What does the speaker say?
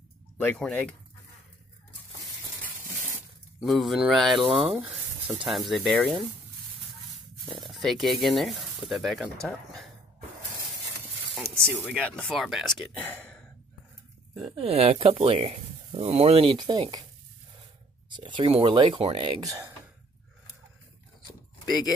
Leghorn egg. Moving right along. Sometimes they bury them. Fake egg in there. Put that back on the top. Let's see what we got in the far basket. Yeah, a couple here. A little more than you'd think. So three more leghorn eggs. Some big